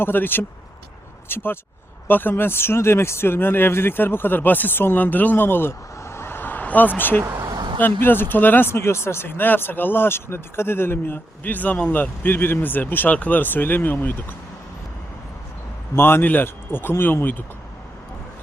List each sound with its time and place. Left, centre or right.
0.0 s speech: left
6.0 s vehicle: left
7.2 s vehicle: right
7.8 s speech: left
16.0 s speech: left